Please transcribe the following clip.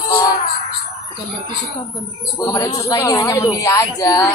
Bukan berarti suka, bukan berarti suka. Bukan berarti suka, ini hanya memilih aja.